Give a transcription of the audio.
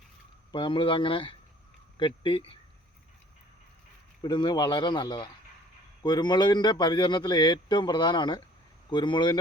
അപ്പോൾ നമ്മളിതങ്ങനെ കെട്ടി ഇടുന്നത് വളരെ നല്ലതാണ്. കുരുമുളകിന്റെ പരിചരണത്തിൽ ഏറ്റവും പ്രധാനമാണ് കുരുമുളകിന്റെ.